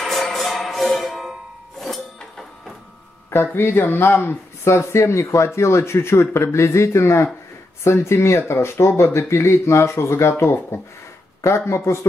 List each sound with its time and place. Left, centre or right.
0.0 s music: centre
1.8 s clink: centre
3.3 s speech: left